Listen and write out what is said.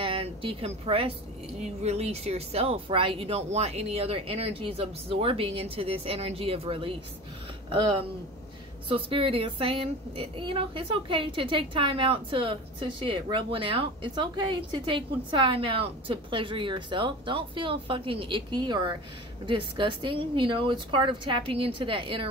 And decompress, you release yourself, right? You don't want any other energies absorbing into this energy of release. So Spirit is saying, you know, it's okay to take time out to shit, rub one out. It's okay to take time out to pleasure yourself. Don't feel fucking icky or disgusting. You know, it's part of tapping into that inner